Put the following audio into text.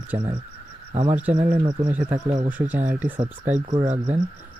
Channel. আমার চ্যানেলে নতুন এসে থাকলে অবশ্যই চ্যানেলটি সাবস্ক্রাইব করে রাখবেন।